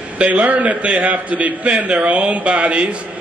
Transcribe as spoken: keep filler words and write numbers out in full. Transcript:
They learn that they have to defend their own bodies.